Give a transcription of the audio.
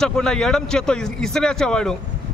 ఎడం చేత్తో ఇసిరేసేవాడు.